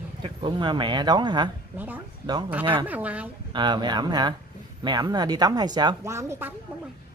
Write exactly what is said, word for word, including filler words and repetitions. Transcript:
Chắc cũng mẹ đón hả? Mẹ đón. Đón thôi ha. Ẩm hàng ngày. À mẹ ẩm hả? Mẹ ẩm đi tắm hay sao? Dạ ẩm đi tắm đúng rồi.